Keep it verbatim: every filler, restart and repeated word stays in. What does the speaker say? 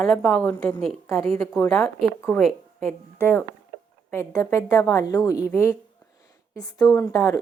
బాగుంటుంది. ఖరీదు కూడా ఎక్కువే. పెద్ద పెద్ద పెద్ద వాళ్ళు ఇవే ఇస్తూ ఉంటారు.